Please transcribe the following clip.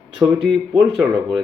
ছবিটি পরিচালনা করে।